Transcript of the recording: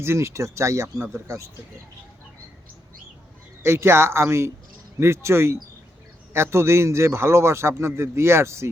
জিনিসটা চাই আপনাদের কাছ থেকে। এইটা আমি নিশ্চয়ই এতদিন যে ভালোবাসা আপনাদের দিয়ে আসছি।